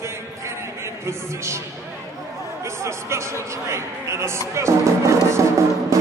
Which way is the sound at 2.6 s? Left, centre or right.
Right.